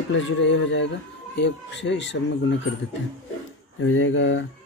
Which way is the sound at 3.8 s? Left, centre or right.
Left.